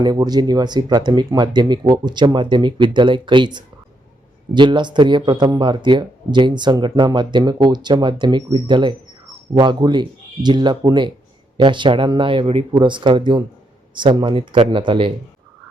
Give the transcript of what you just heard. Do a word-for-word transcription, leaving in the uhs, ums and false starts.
गुरुजी निवासी प्राथमिक, माध्यमिक व उच्च माध्यमिक विद्यालय कैज, जिल्हास्तरीय प्रथम भारतीय जैन संघटना माध्यमिक व उच्च माध्यमिक विद्यालय वाघोली, जिल्हा पुणे या शाळांना यावेळी पुरस्कार देऊन सन्मानित करण्यात आले.